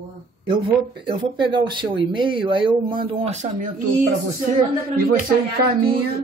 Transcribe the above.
Eu vou pegar o seu e-mail, aí eu mando um orçamento para você e você encaminha.